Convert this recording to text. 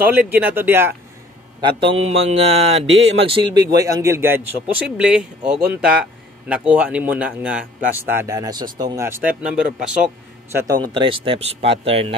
Solid kinato diha katong mga di magsilbig way angle guide. So posible og unta nakuha nimo na nga plastada na sa tong step number pasok sa tong 3 steps pattern.